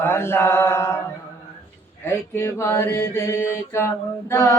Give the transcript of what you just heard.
একবার দেখা।